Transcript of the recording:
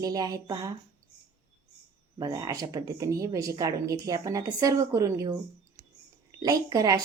आहेत पहा. बघा, अशा पद्धतीने हे भजी काढून घेतली आपण. आता सर्व करून घेऊ. लाईक करा.